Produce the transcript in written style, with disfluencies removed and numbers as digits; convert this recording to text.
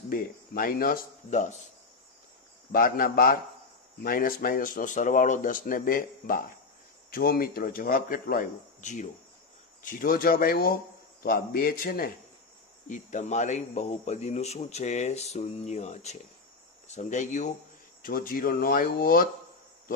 2 minus 10, 12ના 12, minus માઇનસનો સરવાળો 10 ને 2 12. જો મિત્રો, જવાબ કેટલો આવ્યો? 0. 0 જવાબ આવ્યો. તો આ 2 છે ને, એ તમારી બહુપદીનું શું છે? શૂન્ય છે. સમજાઈ ગયું? જો 0 ન આવ્યું હોત.